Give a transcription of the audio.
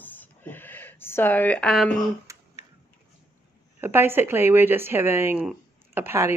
So basically we're just having a party.